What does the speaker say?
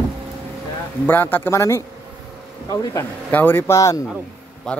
Berangkat kemana nih? Kahuripan. Kahuripan.